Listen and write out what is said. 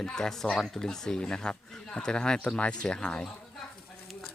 แก๊สร้อนจุลินทรีย์นะครับ มันจะทำให้ต้นไม้เสียหาย